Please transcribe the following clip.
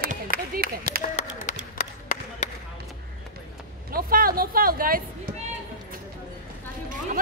Defense, good defense. No foul, no foul, guys.